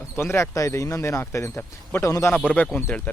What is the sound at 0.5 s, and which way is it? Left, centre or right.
Speech, left.